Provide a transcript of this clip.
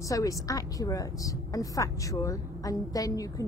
So it's accurate and factual, and then you can